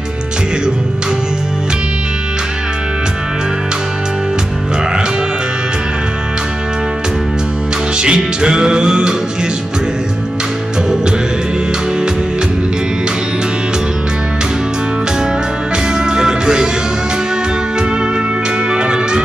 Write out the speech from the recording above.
Killed him. She took his breath away. In a graveyard, on a